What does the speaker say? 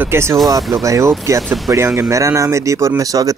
तो कैसे हो आप लोग? I hope कि आप सब बढ़िया होंगे। मेरा नाम है दीप और मैं स्वागत।